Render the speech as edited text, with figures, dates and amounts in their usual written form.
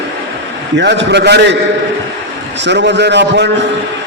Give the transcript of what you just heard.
याच प्रकारे सर्वजण आपण.